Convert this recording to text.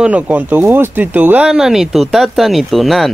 Uno con tu gusto y tu gana, ni tu tata ni tu nana.